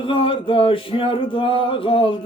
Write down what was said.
Kardeş yarıda kaldı.